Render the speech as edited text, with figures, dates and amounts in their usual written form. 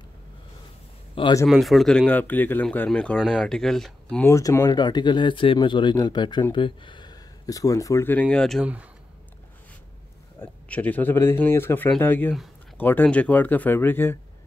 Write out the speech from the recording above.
आज हम अनफोल्ड करेंगे आपके लिए कलमकार में corner article, most demanded article है, same as original pattern पे। इसको अनफोल्ड करेंगे आज हम। अच्छा जी, सबसे पहले देख लेंगे इसका फ्रंट आ गया, कॉटन जैकवार्ड का फैब्रिक है।